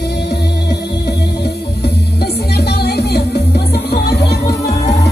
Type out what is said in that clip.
ដូចស្ងាត់ដល់អីនេះមកសុំហយខ្លាំងមួយមើល។